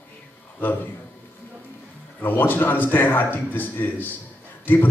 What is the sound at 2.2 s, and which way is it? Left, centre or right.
A man's voice, left.